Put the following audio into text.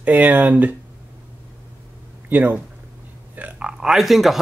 And, you know, I think